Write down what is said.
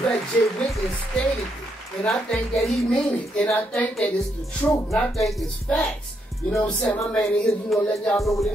Black J Witness stated it, and I think that he mean it, and I think that it's the truth, and I think it's facts. You know what I'm saying? My man in here, you know, letting y'all know what it